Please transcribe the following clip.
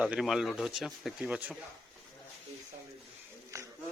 তাড়াতাড়ি মাল লোড হচ্ছে, দেখতেই পাচ্ছ।